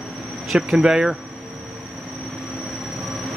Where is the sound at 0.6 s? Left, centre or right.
Centre.